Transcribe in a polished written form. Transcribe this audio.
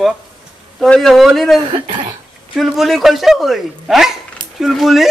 तो ये होली में चुलबुली कैसे होई? हैं? चुलबुली।